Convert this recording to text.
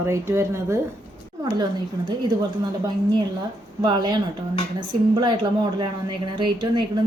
Rate വരുന്നത്. Model വന്നേക്കുന്നത് ഇതുപോലത്തെ നല്ല ഭംഗിയുള്ള വളയാണ് കേട്ടോ വന്നേക്കുന്നത്. സിമ്പിളായിട്ടുള്ള മോഡലാണ് വന്നേക്കുന്നത്. റേറ്റ് വന്നേക്കുന്നത്.